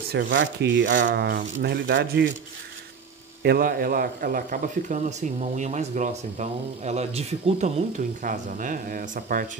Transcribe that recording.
Observar que, na realidade, ela acaba ficando assim, uma unha mais grossa. Então, ela dificulta muito em casa, né? Essa parte.